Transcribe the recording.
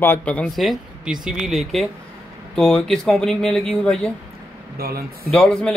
पाकपतन से पीसीबी लेके, तो किस कंपनी में लगी हुई भाई ये? डॉलन्स। डॉलर्स में।